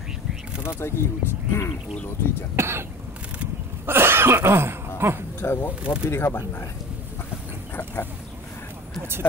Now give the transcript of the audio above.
昨早起有落水食。我比你较慢来。